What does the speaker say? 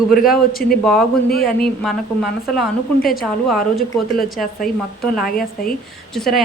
గుబురుగా వచ్చింది, బాగుంది అని మనకు మనసులో అనుకుంటే చాలు, ఆ రోజు కోతులు వచ్చేస్తాయి, మొత్తం లాగేస్తాయి. చూసారా?